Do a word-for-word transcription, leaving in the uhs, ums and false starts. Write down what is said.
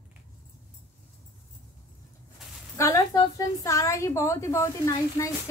Colours option सारा ही बहुत ही बहुत ही नाइस नाइस।